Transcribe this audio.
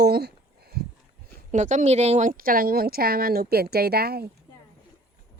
ง หนูก็มีแรงวังกำลังวังชามาหนูเปลี่ยนใจได้ ใช่